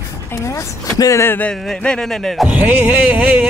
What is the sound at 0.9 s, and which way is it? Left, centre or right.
Speech, left.